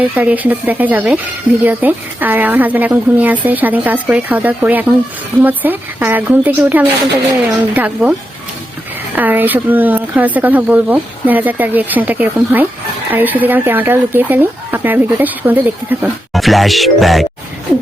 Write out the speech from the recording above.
তার রিয়াকশনটা তো দেখা যাবে ভিডিওতে। আর আমার হাজব্যান্ড এখন ঘুমিয়ে আছে, সারাদিন কাজ করে খাওয়া দাওয়া করে এখন ঘুমাচ্ছে। আর ঘুম থেকে উঠে আমি এখন তাকে ডাকবো আর এইসব খরচের কথা বলবো। দেখা যাক তার রিয়াকশনটা কিরকম হয়। আর এই সুযোগে আমি ক্যামেরাটাও লুকিয়ে ফেলি। আপনার ভিডিওটা শেষ পর্যন্ত দেখতে থাকুন। Flashback.